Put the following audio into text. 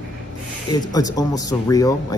It's almost surreal.